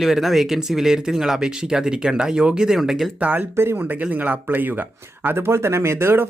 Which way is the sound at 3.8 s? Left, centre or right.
Right.